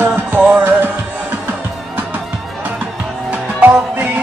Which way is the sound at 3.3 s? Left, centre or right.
Right.